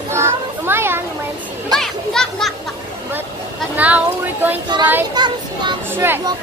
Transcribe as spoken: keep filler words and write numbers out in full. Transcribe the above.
Lumayan, lumayan sih. Enggak, enggak, enggak, enggak. But now we're going to ride Kita harus Shrek.